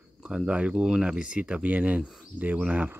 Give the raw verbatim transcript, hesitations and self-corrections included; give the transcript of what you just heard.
Cuando alguna visita vienen de una.